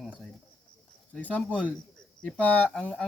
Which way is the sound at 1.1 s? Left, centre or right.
Centre.